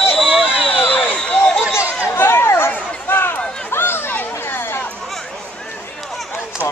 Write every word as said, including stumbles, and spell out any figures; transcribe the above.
So.